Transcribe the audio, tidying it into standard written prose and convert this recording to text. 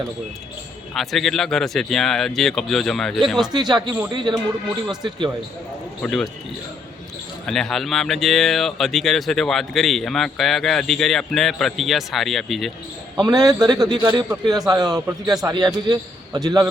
લોકોએ. આશરે કેટલા ઘર હશે ત્યાં જે કબજો જમાયો છે તેમાં? એક વસ્તી છે આખી મોટી, જેને મોટી વસ્તી જ કહેવાય. મોટી વસ્તી છે. અને હાલમાં આપણે જે અધિકારીઓ સાથે વાત કરી, એમાં કયા કયા અધિકારી આપને પ્રતિક્રિયા સારી આપી છે? અમને દરેક અધિકારીએ પ્રતિક્રિયા સારી આપી છે. જિલ્લા.